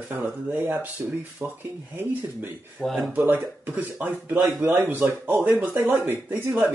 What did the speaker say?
I found out that they absolutely fucking hated me. Wow. And but like because I was like, oh, they like me. They do like me.